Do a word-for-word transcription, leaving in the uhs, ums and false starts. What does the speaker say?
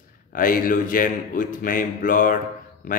I loosen with my blood my.